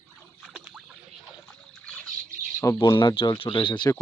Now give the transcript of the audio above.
সব বন্যার জল চলে এসেছে।